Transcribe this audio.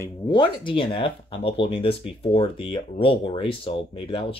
One DNF. I'm uploading this before the Roval race, so maybe that will